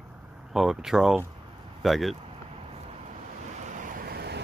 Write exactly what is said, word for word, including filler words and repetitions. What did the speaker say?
Highway Patrol, faggot.